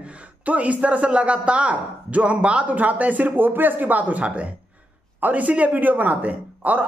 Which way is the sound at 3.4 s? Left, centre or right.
Right.